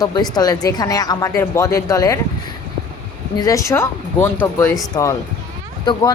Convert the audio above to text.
গন্তব্যস্থলে, যেখানে আমাদের বদের দলের নিজস্ব গন্তব্যস্থল। তো।